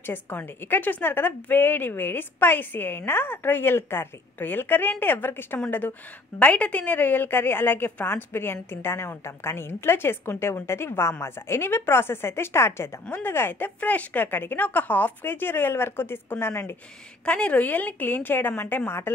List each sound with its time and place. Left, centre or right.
0.0 s a woman's voice: left
17.2 s a woman's voice: centre; by 19.1 s left